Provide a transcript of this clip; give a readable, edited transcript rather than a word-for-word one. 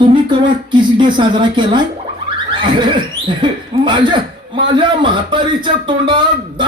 तुम्ही कवा किस डे साजरा केलाय? माझ्या म्हातारीच्या तोंडात.